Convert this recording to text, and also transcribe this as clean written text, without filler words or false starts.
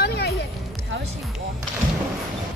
Right here. How is she walking?